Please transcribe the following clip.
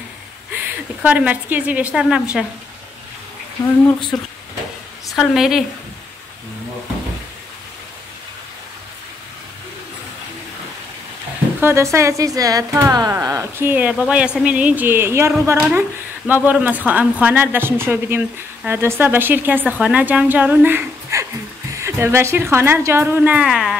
کار مرتکی ازی بیشتر نمیشه. مرغ سرخ سخل میری. خب دوستای عزیز، تا که بابای یاسمین اینجی یار رو برانه، ما برم از خانه رو درش نشو بدیم. دوستا، بشیر که است خانه جمع جارونه. بشیر خانه رو جارونه.